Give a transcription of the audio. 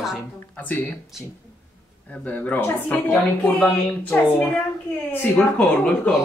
Esatto. Ah sì? Sì. Eh beh, però Cioè, si vede È un incurvamento. Cioè, si vede anche Sì, col collo, il collo.